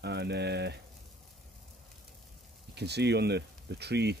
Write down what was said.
And you can see on the tree